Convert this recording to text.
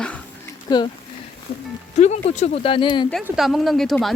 그 붉은 고추보다는 땡초 따먹는 게 더 많.